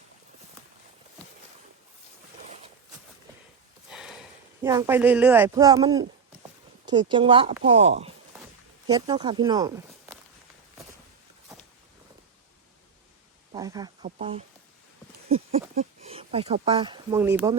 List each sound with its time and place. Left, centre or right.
3.8 s a sound: centre
4.6 s speech: centre
13.5 s speech: centre
15.7 s speech: right